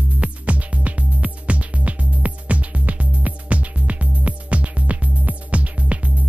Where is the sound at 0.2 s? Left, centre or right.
Right.